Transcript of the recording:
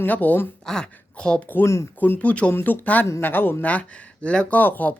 ครับผมอ่ะขอบคุณคุณผู้ชมทุกท่านนะครับผมนะ แล้วก็ขอบ